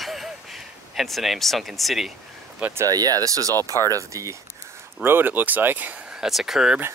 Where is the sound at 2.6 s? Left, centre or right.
Centre.